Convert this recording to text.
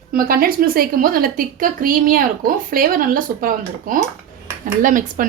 நம்ம condense milk சேர்க்கும் போது நல்லா திக்காக க்ரீமியாக இருக்கும். ஃப்ளேவர் நல்லா சூப்பராக வந்திருக்கும். நல்லா மிக்ஸ் பண்ணி.